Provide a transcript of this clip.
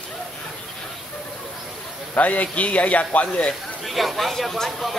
來，雞也關的。